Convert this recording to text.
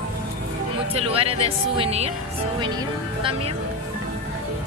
Muchos lugares de souvenir también.